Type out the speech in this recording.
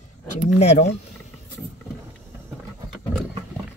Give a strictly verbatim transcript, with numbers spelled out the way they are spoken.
To metal.